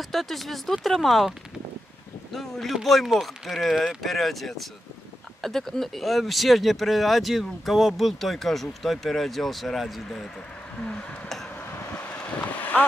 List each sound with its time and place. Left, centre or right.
0.0 s speech: centre
2.3 s speech: centre
10.8 s speech: centre
11.9 s vehicle: left